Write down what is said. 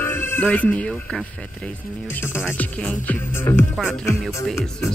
2.000, café 3.000, chocolate quente 4.000 pesos.